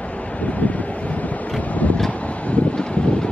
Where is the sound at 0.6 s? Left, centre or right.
Left.